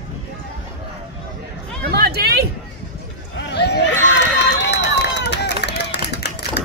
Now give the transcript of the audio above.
Come on, D!